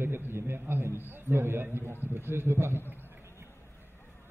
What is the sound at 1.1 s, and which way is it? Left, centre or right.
A man's voice, right.